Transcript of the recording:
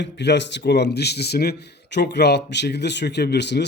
Plastik olan dişlisini çok rahat bir şekilde sökebilirsiniz.